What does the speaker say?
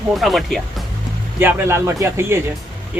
મોટા મઠિયા, જે આપણે લાલ મઠિયા ખાઈએ છીએ.